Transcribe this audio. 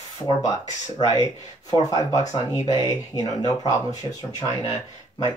$4, right? $4 or $5 on eBay, you know, no problem, ships from China. Might